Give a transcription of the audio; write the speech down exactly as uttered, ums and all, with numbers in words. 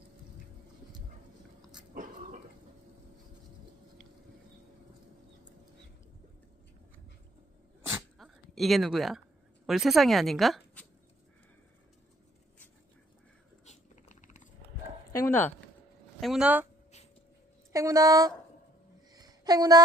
이게 누구야? 우리 세상이 아닌가? 행운아, 행운아, 행운아, 행운아.